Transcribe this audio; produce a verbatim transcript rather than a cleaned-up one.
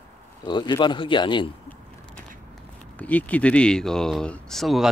어, 일반 흙이 아닌 그 이끼들이 그 썩어가.